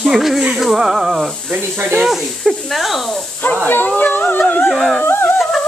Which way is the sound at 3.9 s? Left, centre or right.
Left.